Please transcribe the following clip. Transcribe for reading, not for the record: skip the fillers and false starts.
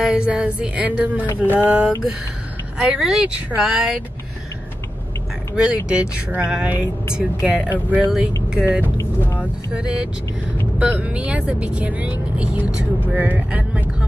Guys, that was the end of my vlog. I really did try to get a really good vlog footage, but me as a beginning YouTuber and my